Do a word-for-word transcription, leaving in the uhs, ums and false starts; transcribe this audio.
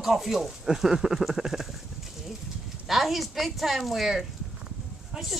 Off you. Okay. Now he's big time weird. I just.